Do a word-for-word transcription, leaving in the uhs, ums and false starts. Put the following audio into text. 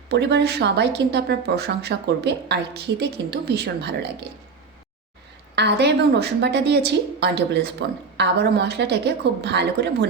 পরিবারের সবাই কিন্তু আপনার প্রশংসা করবে আর খেতে কিন্তু ভীষণ ভালো লাগে। আদা এবং রসুন বাটা দিয়েছি one table spoon. আবারও মশলাটাকে খুব ভালো করে ভুনে।